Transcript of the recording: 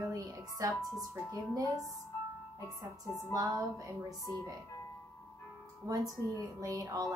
Really accept his forgiveness, accept his love, and receive it. Once we lay it all